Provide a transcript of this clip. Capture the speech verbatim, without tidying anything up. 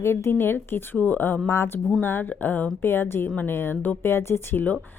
আগের দিনের কিছু মাছ ভুনার পেঁয়াজি, মানে দো পেঁয়াজি ছিল।